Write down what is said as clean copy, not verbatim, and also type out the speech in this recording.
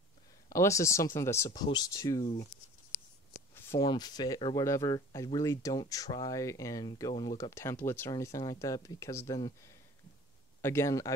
Unless it's something that's supposed to form fit or whatever, I really don't try and go and look up templates or anything like that, because then, again,